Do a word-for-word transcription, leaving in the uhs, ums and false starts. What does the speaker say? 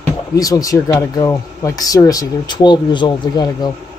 These ones here gotta go. Like, seriously, they're twelve years old. They gotta go.